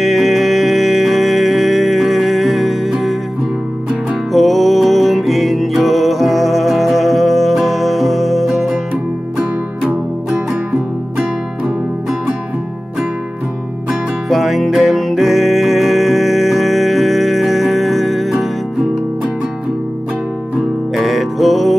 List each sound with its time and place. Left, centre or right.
0.0 s music: centre
4.3 s music: centre
9.4 s music: centre
14.3 s music: centre
20.5 s music: centre